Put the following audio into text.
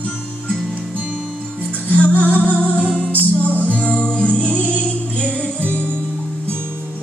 The clouds are rolling in.